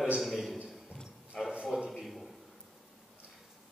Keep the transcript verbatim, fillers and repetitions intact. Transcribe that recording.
Person made it out of forty people.